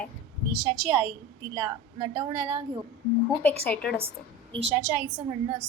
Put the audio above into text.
निशाची आई तिला नटवण्याला घेऊन खूप एक्सायटेड असते. निशाच्या आईचं म्हणणं असतं.